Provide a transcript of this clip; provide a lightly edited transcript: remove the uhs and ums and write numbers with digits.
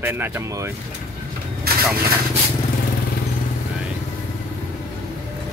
Ten 210 không nha. Đấy.